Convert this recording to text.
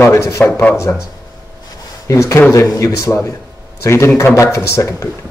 To fight partisans. He was killed in Yugoslavia, so he didn't come back for the second boot.